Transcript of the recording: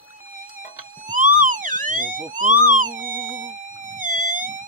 (no speech)